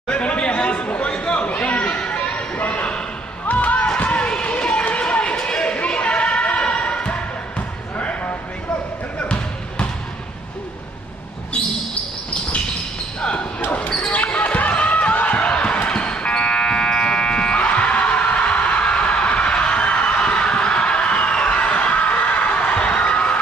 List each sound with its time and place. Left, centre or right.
0.1 s chatter: left
2.5 s a sound: left
3.4 s basketball bounce: left
3.8 s a sound: left
5.8 s basketball bounce: left
13.2 s basketball bounce: left